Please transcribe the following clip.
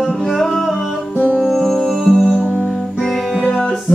Denganku.